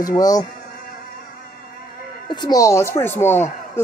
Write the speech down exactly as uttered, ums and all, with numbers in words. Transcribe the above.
As well. It's small. It's pretty small.